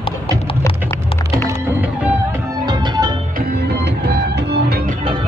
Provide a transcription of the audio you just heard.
(no speech)